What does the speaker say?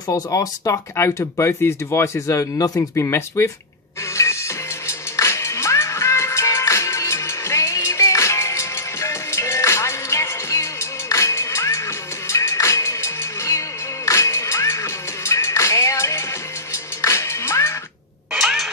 Files are stock out of both these devices, so nothing's been messed with.